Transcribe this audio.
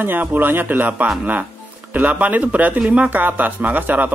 Puluhannya 8. Nah, 8 itu berarti 5 ke atas, maka secara